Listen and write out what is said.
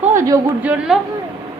যোগুর জন্য।